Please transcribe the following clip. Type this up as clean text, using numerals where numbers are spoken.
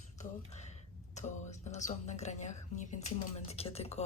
To znalazłam w nagraniach mniej więcej moment, kiedy go